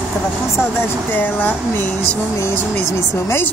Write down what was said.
Tava com saudade dela mesmo, mesmo, mesmíssimo, mesmo.